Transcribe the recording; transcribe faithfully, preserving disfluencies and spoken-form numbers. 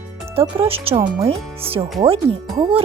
То про що ми сьогодні говоримо?